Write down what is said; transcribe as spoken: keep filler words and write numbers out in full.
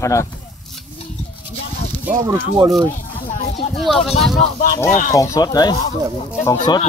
ขนาด บ่บ่ได้กลัวเลย กลัวมัน โอ้ของสดเลย ของสด.